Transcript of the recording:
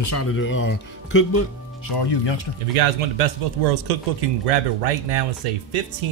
Inside of the cookbook. It's all you, youngster. If you guys want the Best of Both Worlds cookbook, you can grab it right now and save 15%